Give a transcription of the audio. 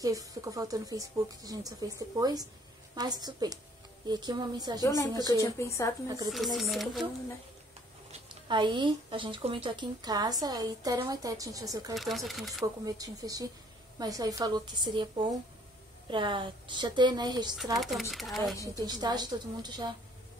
Que ficou faltando no Facebook, que a gente só fez depois, mas tudo bem. E aqui uma mensagem Eu lembro que eu tinha pensado, mas agradecimento. Né? Aí a gente comentou aqui em casa, aí deram uma ideia de a gente fazer o cartão, só que a gente ficou com medo de investir, mas aí falou que seria bom pra já ter, né, registrado, identidade, todo mundo já.